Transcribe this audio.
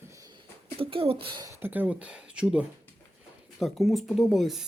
Таке от чудо. Так, кому сподобалось,